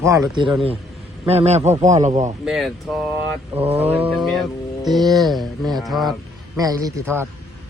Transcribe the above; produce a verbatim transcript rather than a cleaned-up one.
พ่อหรือตีเดี๋ยวนี้แม่แม่พ่อพ่อเราบอก แม่ทอด โอ้ เขาเอิ้นกันแม่ลูก ตีแม่ทอด แม่อีหลีตีทอด